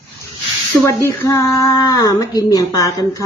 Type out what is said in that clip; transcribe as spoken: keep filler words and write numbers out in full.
สวัสดีค่ะ มากินเมี่ยงปลากันค่ะ